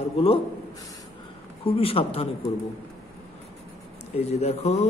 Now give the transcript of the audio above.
খুবই সাবধানে করব। এই যে দেখো।